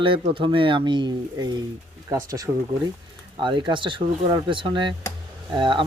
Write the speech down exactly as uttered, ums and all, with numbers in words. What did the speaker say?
প্রথমে আমি এই কাজটা শুরু করি। আর এই কাজটা শুরু করার পেছনে।